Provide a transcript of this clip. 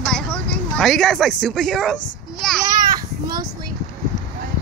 By holding Are you guys like superheroes? Yeah, mostly.